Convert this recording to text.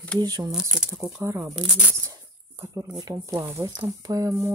Здесь же у нас вот такой корабль есть, который вот он плавает там по морю.